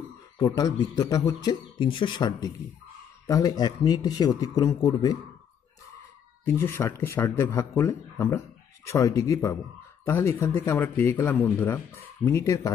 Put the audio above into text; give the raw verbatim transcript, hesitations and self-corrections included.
Total বৃত্তটা হচ্ছে তিনশো ষাট ডিগ্রি। তাহলে এক মিনিটে সে অতিক্রম করবে তিনশো ষাটকে ষাট দিয়ে ভাগ করলে আমরা ছয় ডিগ্রি পাবো। তাহলে এখান থেকে আমরা পেয়ে গেলাম বন্ধুরা মিনিটের।